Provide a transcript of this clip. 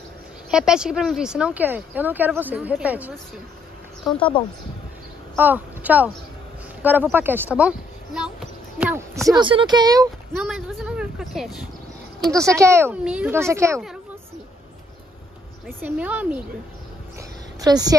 Repete aqui pra mim, você não quer. Eu não quero você. Repete. Não quero você. Então tá bom. Ó, tchau. Agora eu vou pra Cat, tá bom? Não, não. não. Se você não quer eu. Não, mas você não vai ficar Cat. Então você quer eu? Comigo, então você quer eu? Quero você. Vai ser meu amigo. Franciele.